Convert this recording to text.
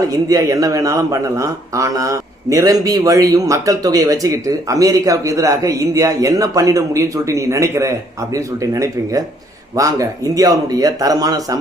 India என்ன வேணாலும் பண்ணலாம். ஆனா நிரம்பி வழியும் மக்கள் தொகையை வச்சுக்கிட்டு அமெரிக்காவுக்கு எதிராக இந்தியா என்ன பண்ணிட முடியும்னு சொல்லிட்டு நீ நினைக்கிற அப்படின்னு சொல்லிட்டு நினைப்பீங்க. வாங்க, இந்தியாவுடைய தரமான.